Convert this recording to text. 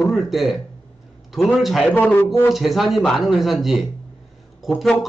고를 때 돈을 잘 벌고 재산이 많은 회사인지 고평가.